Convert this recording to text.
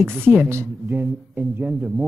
Fixiert.